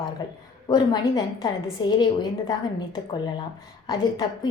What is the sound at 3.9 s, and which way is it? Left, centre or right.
Speech, centre.